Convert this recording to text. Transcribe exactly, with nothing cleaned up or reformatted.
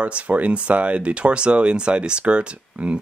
For inside the torso, inside the skirt, and